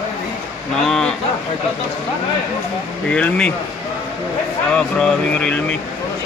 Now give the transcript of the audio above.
Mga Realme. Ah, grabing Realme.